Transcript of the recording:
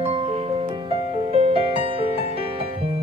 (no speech)